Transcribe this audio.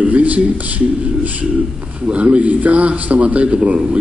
Κερδίζει, λογικά σταματάει το πρόγραμμα.